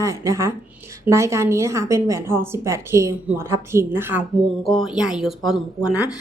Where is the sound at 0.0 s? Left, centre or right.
Centre.